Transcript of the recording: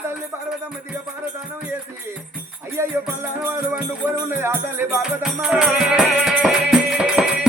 తల్లి పార్వతమ్మ దిగ పారదానం చేసి అయ్యయ్యో పల్లాన వారు వండుకొని ఉన్నది ఆ తల్లి పార్వతమ్మ.